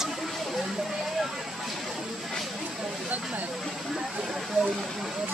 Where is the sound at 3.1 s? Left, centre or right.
Right.